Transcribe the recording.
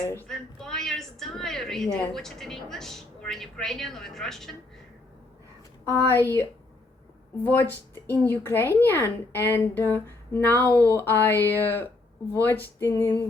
Vampire's Diary. Do you watch it in English or in Ukrainian or in Russian? I watched in Ukrainian and now I watched in